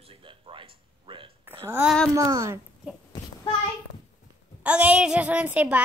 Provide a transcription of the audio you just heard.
Come on. Okay, bye. Okay, you just want to say bye.